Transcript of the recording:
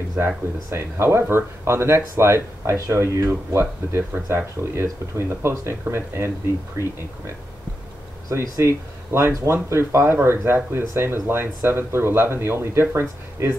Exactly the same. However, on the next slide, I show you what the difference actually is between the postincrement and the pre-increment. So you see, lines 1 through 5 are exactly the same as lines 7 through 11. The only difference is